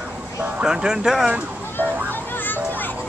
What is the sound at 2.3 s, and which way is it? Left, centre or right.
Children playing, left.